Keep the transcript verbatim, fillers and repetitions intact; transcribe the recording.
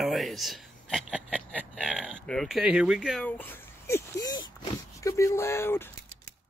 Noise. Okay, here we go. It's gonna be loud.